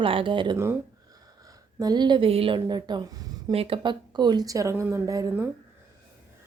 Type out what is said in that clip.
ഫ്ലാഗായിരുന്നു. നല്ല വെയിലുണ്ട് കേട്ടോ. മേക്കപ്പൊക്കെ ഒലിച്ചിറങ്ങുന്നുണ്ടായിരുന്നു.